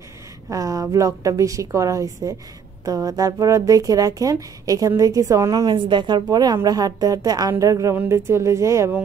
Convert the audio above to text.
ব্লগটা বেশি করা হয়েছে। তো তারপরে দেখে রাখেন, এখান থেকে কিছু অর্নামেন্টস দেখার পরে আমরা হাঁটতে হাঁটতে আন্ডারগ্রাউন্ডে চলে যাই এবং।